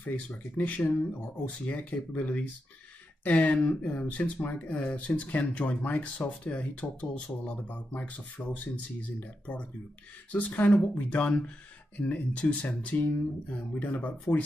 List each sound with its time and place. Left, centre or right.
0.6 s speech: left